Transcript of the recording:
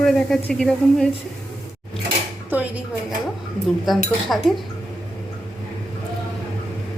করে দেখাচ্ছি কীরকম হয়েছে। তৈরি হয়ে গেল দুর্দান্ত স্বাদের।